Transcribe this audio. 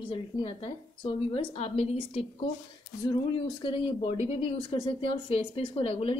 Result नहीं आता है। सो व्यूअर्स, आप मेरी इस टिप को ज़रूर यूज़ करें। ये बॉडी पे भी यूज़ कर सकते हैं और फेस पे इसको रेगुलर।